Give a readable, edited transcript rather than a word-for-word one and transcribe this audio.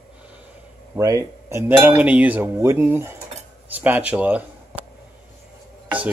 Right? And then I'm going to use a wooden spatula. So